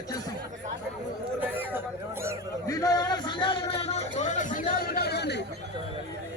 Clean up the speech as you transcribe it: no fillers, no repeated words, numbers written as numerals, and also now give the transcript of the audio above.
చేస్తాం. దీంట్లో ఏమైనా సందేహాలు ఉన్నాయన్నా? ఎవరైనా సందేహాలు ఉంటే అడగండి.